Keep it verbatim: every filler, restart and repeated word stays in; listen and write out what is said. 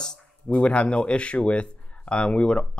We would have no issue with. Um, we would.